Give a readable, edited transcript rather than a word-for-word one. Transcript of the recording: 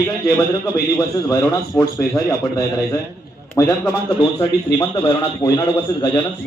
ठिकाणी जय Bajrang Bailey versus Bhairavnath sports Pezari आपण तयार करायचं आहे. मैदान क्रमांक 2 साठी श्रीमंत भैरवनाथ पोयनाड वर्सेस गजानन.